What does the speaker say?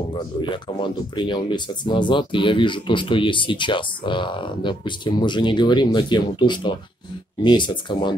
Году. Я команду принял месяц назад, и я вижу то, что есть сейчас. Допустим, мы же не говорим на тему то, что месяц команда.